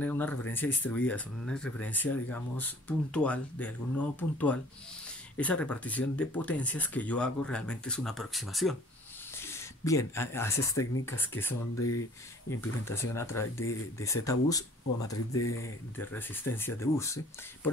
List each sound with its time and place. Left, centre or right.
0.0 s speech: centre
11.7 s speech: left
12.4 s speech: centre